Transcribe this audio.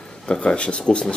Какая сейчас вкусность.